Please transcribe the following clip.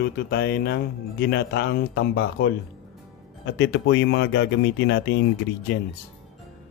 Luto tayo ng ginataang tambakol. At ito po yung mga gagamitin natin ingredients.